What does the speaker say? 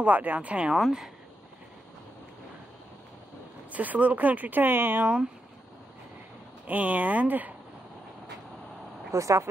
Walk downtown. It's just a little country town. And post office.